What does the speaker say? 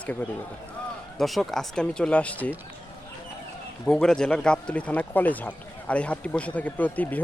আজকে প্রতিবেদন। দর্শক, আজকে আমি চলে আসছি বগুড়া জেলার গাবতলী থানা কলেজ হাট। আর এই হাটটি বসে থাকে প্রতি।